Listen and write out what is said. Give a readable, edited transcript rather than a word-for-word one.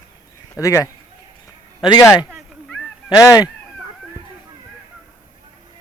এদিকে আয়, এদিকে আয়, এই।